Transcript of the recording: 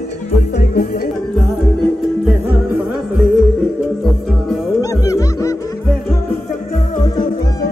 คนใจคงไหลอันลายแม่ห้างมหาเสน่ห์ที่กว่าสาวนักเรียนแม่ห้างจังเจ้าเจ้าก็